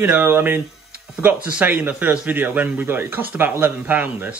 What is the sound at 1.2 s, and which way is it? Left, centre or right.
Speech, right.